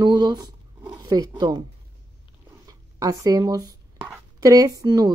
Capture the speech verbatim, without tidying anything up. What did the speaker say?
Nudos festón. Hacemos tres nudos.